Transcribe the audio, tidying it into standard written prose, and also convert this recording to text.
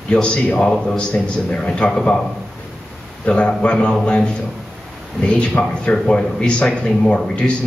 You'll see all of those things in there. I talk about the Waimanalo landfill, the HPOG, third boiler, recycling more, reducing